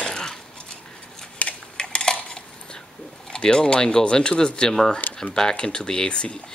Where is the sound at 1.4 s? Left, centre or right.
Left.